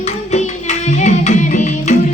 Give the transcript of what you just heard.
முந்தி நாயகனே.